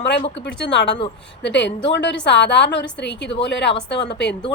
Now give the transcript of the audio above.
പൊക്കി പിടിച്ച് നടന്നു. എന്നിട്ട് എന്തുകൊണ്ട് ഒരു സാധാരണ ഒരു സ്ത്രീക്ക് ഇതുപോലെ ഒരു അവസ്ഥ വന്നപ്പോൾ എന്തുകൊണ്ട്